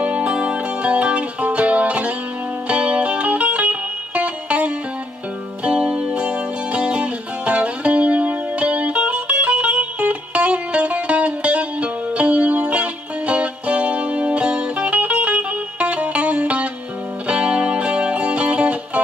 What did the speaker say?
(no speech)